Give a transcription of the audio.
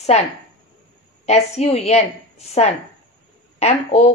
Sun, S-U-N, sun.